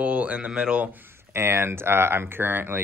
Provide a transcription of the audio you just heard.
Hole in the middle, and I'm currently